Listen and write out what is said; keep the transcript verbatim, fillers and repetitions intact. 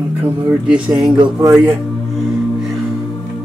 I'll come over this angle for you.